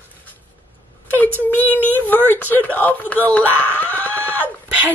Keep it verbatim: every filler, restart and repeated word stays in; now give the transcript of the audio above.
It's mini version of the lab.